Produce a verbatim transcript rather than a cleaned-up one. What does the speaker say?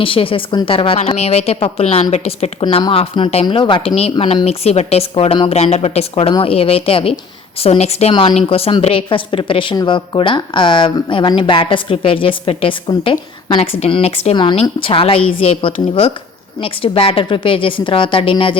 Finish చేసేసుకున్న తర్వాత మనం ఏవైతే పప్పులు నానబెట్టేసి పెట్టుకున్నామో ఆఫ్టర్నూన్ టైంలో వాటిని మనం మిక్సీ పట్టేసుకోవడము, గ్రైండర్ పట్టేసుకోవడము ఏవైతే అవి. So next day morning కోసం breakfast preparation work కూడా ఆ, అవన్నీ బ్యాటర్స్ ప్రిపేర్ చేసి పెట్టేసుకుంటే మనకి next day morning చాలా ఈజీ అయిపోతుంది work. Next batter prepare చేసిన తర్వాత డిన్నర్.